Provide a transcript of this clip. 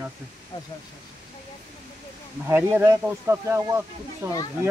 यहाँ से। अच्छा। हैरियर है तो उसका क्या हुआ कुछ?